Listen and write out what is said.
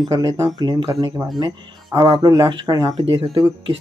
कर लेता हूँ। क्लेम करने के बाद में अब आप लोग लास्ट का यहाँ पे देख सकते हो कि किस।